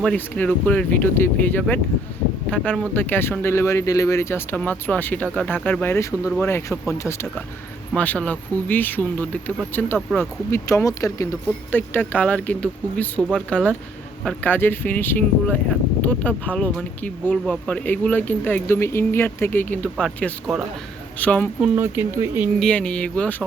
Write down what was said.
স্ক্রিনের উপরের ভিডিওতে পেয়ে যাবেন। ঢাকার মধ্যে cash on delivery, delivery চার্জটা মাত্র 80 টাকা, ঢাকার বাইরে সুন্দরবনে 150 টাকা। মাশাআল্লাহ, খুবই সুন্দর দেখতে পাচ্ছেন তো আপনারা, খুবই চমৎকার কিন্তু প্রত্যেকটা কালার কিন্তু খুবই সোবার কালার, আর কাজের ফিনিশিংগুলো এতটা ভালো, মানে কি বলবো আপনার, এগুলো কিন্তু একদমই ইন্ডিয়ার থেকেই কিন্তু পারচেস করা, সম্পূর্ণ কিন্তু ইন্ডিয়ানই এগুলো।